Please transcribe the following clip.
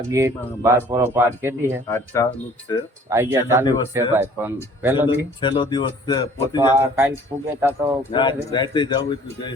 ગીર બાર પોરો પાઠ કેટલી છે? આજ ચાલુ જ છે. આજે ચાલુ જ છે ભાઈ, પણ પેલો દી છેલ્લો દિવસ છે. પહોંચી તો આ કાલ ફુગે તા તો. જાય. રાતે જવું હોય તો જઈ.